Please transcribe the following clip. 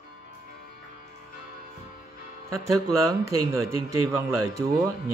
Thách thức lớn khi người tiên tri vâng lời Chúa.